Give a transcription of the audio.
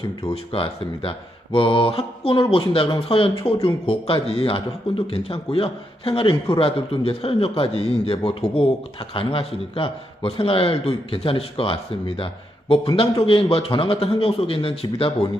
좋으실 것 같습니다. 뭐 학군을 보신다 그러면 서현 초, 중, 고까지 아주 학군도 괜찮고요. 생활 인프라들도 이제 서현역까지 이제 뭐 도보 다 가능하시니까 뭐 생활도 괜찮으실 것 같습니다. 뭐 분당 쪽에 뭐 전원 같은 환경 속에 있는 집이다 보니.